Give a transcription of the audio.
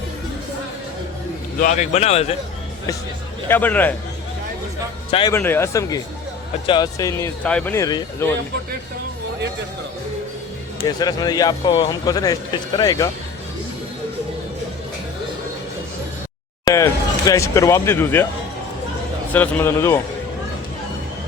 જો આ કંઈક બનાવે છે. क्या बन रहा है? चाय बन रही है असम की. अच्छा, असमની ચાય બની રહી है. જો, ये સરસ મજા, ये आपको हमको છે ને ટેસ્ટ કરાएगा. ટેસ્ટ કરવા આપી દીધું છે. સરસ મજાનું, જુઓ.